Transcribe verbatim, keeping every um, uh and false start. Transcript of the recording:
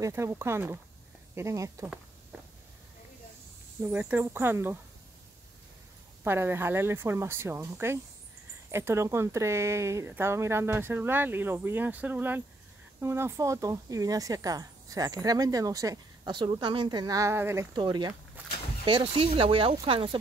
Voy a estar buscando. Miren esto. Lo voy a estar buscando para dejarle la información, ¿ok? Esto lo encontré, estaba mirando en el celular y lo vi en el celular en una foto y vine hacia acá. O sea que realmente no sé absolutamente nada de la historia. Pero sí, la voy a buscar, no se